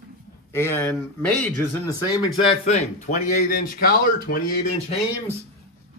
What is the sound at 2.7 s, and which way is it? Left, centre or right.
Speech, left.